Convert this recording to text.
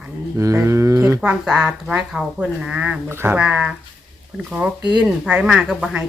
ไปเฮ็ดความสะอาดถวายเขาเพิ่นนะแบบ ครับ ว่าเพิ่นขอกินไผมาก็บ่ให้